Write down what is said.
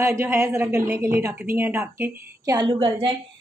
जो है ज़रा गलने के लिए रख दी हैं ढक के कि आलू गल जाए।